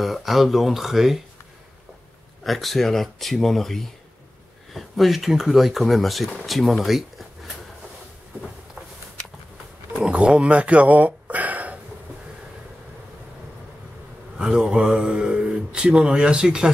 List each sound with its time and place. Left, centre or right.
0.0 s speech: centre
2.4 s speech: centre
9.9 s speech: centre
14.3 s speech: centre